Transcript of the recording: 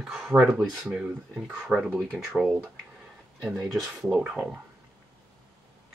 Incredibly smooth, incredibly controlled, and they just float home.